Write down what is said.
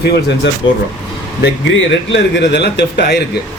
Fuel sensor போடுறோம். இந்த ரெட்டில் இருக்கிறதெல்லாம் தெஃப்ட் ஆயிருக்கு.